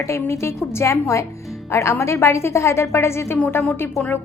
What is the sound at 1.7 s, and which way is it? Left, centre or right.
A woman's voice, left.